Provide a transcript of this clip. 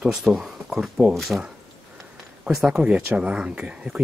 Piuttosto corposa, quest'acqua ghiacciava anche e quindi.